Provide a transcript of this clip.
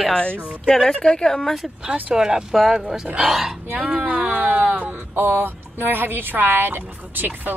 Yeah, let's go get a massive pasta or like burger or something. Yum. Or no, have you tried Chick-fil-A?